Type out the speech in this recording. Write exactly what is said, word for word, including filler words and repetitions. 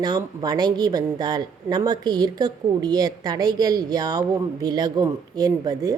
நாம் வணங்கி வந்தால் நமக்கு இருக்கக்கூடிய தடைகள் யாவும் விலகும் என்பது.